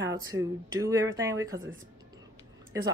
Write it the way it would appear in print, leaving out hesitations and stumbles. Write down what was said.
How to do everything with, because it's an